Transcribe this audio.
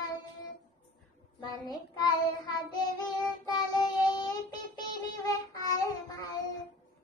මනකල් හද විල් තලයේ පිපිලි වෙහල් මල්.